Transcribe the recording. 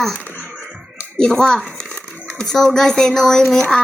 Dito ka. So guys, ayun na yung may.